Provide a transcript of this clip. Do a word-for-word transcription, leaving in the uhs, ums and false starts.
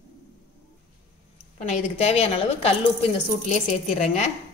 இப்போ நான் இதுக்கு தேவையான அளவு கல் உப்பு இந்த சூட்லேயே சேர்த்திடுறேங்க.